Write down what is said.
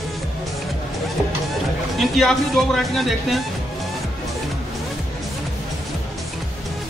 इनकी आखिरी दो वैरायटियाँ देखते हैं।